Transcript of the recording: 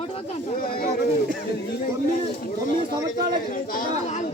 9 సంవత్సరాల.